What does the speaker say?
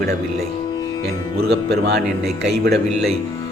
கைவிடவில்லை. என் முருகப்பெருமான் என்னை கைவிடவில்லை.